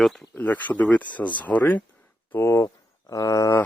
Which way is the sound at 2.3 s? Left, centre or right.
Left.